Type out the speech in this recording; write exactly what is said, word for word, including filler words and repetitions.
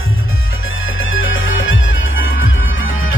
(no speech)